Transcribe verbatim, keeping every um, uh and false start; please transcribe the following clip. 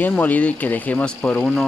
Bien molido y que dejemos por unos